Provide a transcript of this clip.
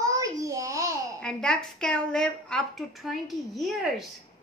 Oh yeah. And ducks can live up to 20 years.